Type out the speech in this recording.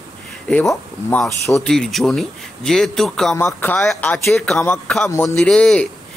এবং মা সতীর যোনি যেহেতু কামাখ্যায় আছে, কামাখ্যা মন্দিরে।